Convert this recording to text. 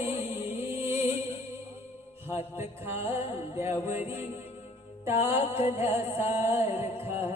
हात खांद्यावरी टाकल्यासारखा.